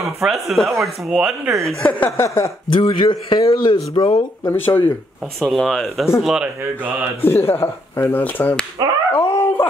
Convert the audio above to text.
Impressive. That works wonders. Dude, you're hairless, bro. Let me show you. That's a lot. That's a lot of hair gone. Yeah. All right, now it's time. Oh my.